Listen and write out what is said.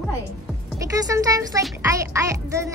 Why? Because sometimes like I the